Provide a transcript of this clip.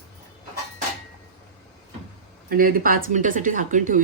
आणि अगदी 5 मिनिटासाठी झाकण ठेवूया.